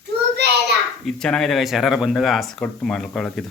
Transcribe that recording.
ಇದು ಚೆನ್ನಾಗಿದೆ ಗೈಸ್, ಯಾರು ಬಂದಾಗ ಆಸೆ ಕೊಟ್ಟು ಮಾಡ್ಕೊಳ್ಳೋಕಿದು.